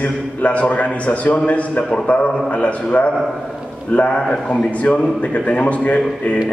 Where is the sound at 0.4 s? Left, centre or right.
Left.